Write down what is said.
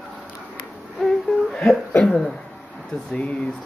Disease.